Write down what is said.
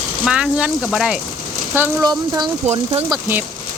มาเฮือนก็บ่ได้ เทิงลมเทิงฝนเทิงบักเห็บ